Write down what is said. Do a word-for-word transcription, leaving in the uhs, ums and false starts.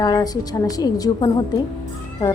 डाळ अशी छान अशी एकजीव पण होते. तर.